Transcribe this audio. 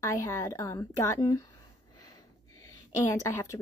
I had gotten, and I have to